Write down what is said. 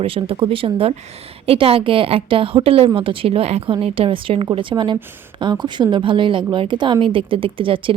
তো খুবই সুন্দর। এটা আগে একটা হোটেলের মতো ছিল, এখন এটা রেস্টুরেন্ট করেছে, মানে খুব সুন্দর, ভালোই লাগলো আর কি। তো আমি দেখতে দেখতে যাচ্ছিলাম।